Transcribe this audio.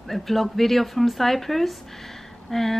A vlog video from Cyprus.